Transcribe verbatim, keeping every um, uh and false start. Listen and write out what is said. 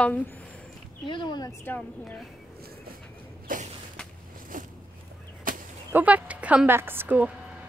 Um, You're the one that's dumb here. Go back to comeback school.